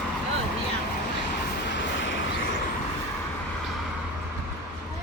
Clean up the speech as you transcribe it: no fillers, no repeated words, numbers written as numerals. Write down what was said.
เออที่ย่าง